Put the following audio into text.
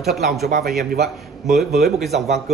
Thật lòng cho bác và anh em như vậy. Mới với một cái dòng vang cơ.